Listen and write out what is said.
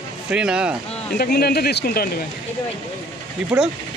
ఫ్రీనా? ఇంతకుముందు ఎంత తీసుకుంటా? ఇప్పుడు?